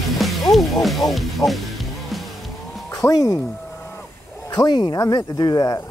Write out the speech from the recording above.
Oh, oh, oh, oh. Clean, clean. I meant to do that.